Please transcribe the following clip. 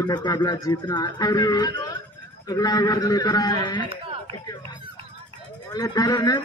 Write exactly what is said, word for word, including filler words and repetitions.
मुकाबला जीतना है। और ये अगला ओवर लेकर आए हैं बॉलर ने।